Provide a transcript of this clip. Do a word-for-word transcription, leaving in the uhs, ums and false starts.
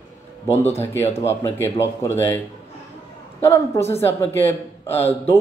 বন্ধ থাকে অথবা আপনাকে ব্লক করে দেয়, নানান প্রসেসে আপনাকে।